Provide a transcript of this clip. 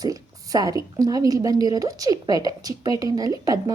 Silk sari. ನಾವಿಲ್ಲಿ ಬಂದಿರೋದು ಚಿಕ್ಕಪೇಟೆ. ಚಿಕ್ಕಪೇಟೆಯಲ್ಲಿ ಪದ್ಮ.